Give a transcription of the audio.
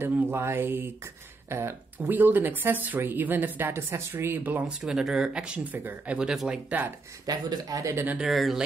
Like wield an accessory, even if that accessory belongs to another action figure. I would have liked that. That would have added another